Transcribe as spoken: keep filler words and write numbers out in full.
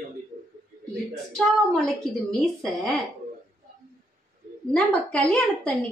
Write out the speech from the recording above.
எக்ஸ்ட்ராவா முளைக்குது மீச. நம்ம கல்யாணத்தன்னைக்கு.